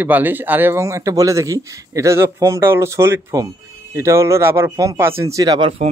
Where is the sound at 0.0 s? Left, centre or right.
Right.